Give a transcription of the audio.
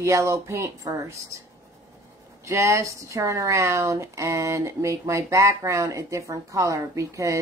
Yellow paint first, just to turn around and make my background a different color, because